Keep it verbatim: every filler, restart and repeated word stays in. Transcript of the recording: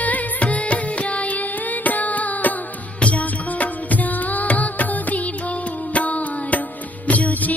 રસ રાયના, ચાખો ચાખો દીવો મારો જોજે.